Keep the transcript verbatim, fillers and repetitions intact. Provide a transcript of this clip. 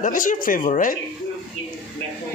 That is your favorite?